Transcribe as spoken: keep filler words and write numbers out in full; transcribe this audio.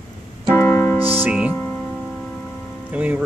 C, and we